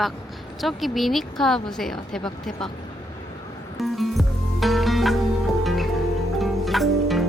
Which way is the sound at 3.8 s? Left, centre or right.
Centre.